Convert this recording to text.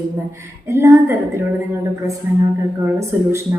എല്ലാ തരത്തിലുള്ള നിങ്ങളുടെ പ്രശ്നങ്ങൾക്കൊക്കെ ഉള്ള സൊല്യൂഷൻ.